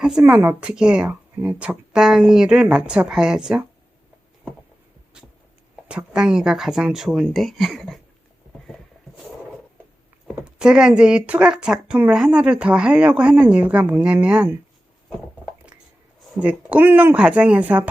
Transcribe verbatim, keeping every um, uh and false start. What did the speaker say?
하지만 어떻게 해요? 그냥 적당히를 맞춰 봐야죠. 적당히가 가장 좋은데. 제가 이제 이 투각 작품을 하나를 더 하려고 하는 이유가 뭐냐면, 이제 굽는 과정에서.